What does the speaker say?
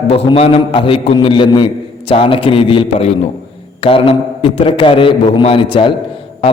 ബഹുമാനം അർഹിക്കുന്നില്ലെന്ന് ചാണക്യനീതിയിൽ പറയുന്നു. കാരണം ഇത്തരക്കാരെ ബഹുമാനിച്ചാൽ.